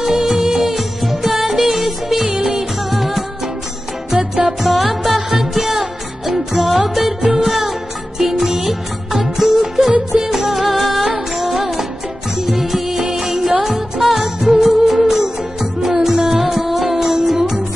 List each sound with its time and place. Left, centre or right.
0.1 s music of bollywood: centre
2.2 s music: centre
2.9 s music: centre
4.5 s music: centre